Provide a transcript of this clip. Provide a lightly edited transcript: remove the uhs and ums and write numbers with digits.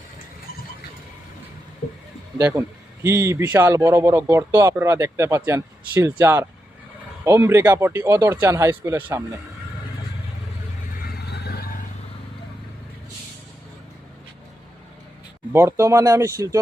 দেখুন কি বিশাল বড় বড় গর্ত আপনারা দেখতে পাচ্ছেন শিলচর অম্বিকাপট্টি অদরচাঁদ হাই স্কুলের সামনে। বর্তমানে আমি শিলচর।